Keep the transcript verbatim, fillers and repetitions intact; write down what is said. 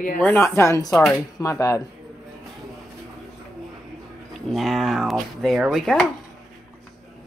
Yes. We're not done. Sorry. My bad. Now, there we go.